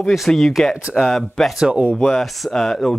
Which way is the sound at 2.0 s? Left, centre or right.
Centre.